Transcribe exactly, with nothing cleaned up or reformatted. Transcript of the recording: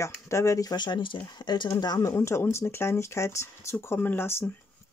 Ja, da werde ich wahrscheinlich der älteren Dame unter uns eine Kleinigkeit zukommen lassen.